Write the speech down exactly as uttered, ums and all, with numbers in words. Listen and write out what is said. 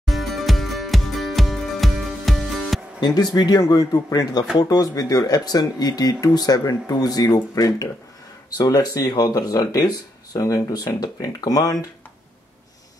In this video, I'm going to print the photos with your Epson E T two seven two zero printer. So let's see how the result is. So I'm going to send the print command.